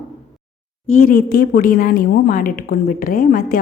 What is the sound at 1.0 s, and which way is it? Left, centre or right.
A woman's voice, left.